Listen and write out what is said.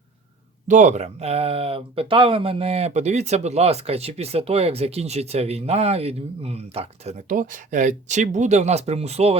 Добре, питали мене, подивіться, будь ласка, чи після того, як закінчиться війна, так, це не то, чи буде у нас примусове